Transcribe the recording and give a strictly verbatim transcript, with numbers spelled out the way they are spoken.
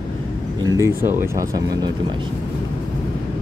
以绿色为小彩门的就买行。